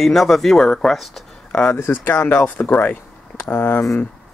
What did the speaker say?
Another viewer request. This is Gandalf the Grey.